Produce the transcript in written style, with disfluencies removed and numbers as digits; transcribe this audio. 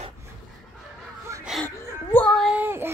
What?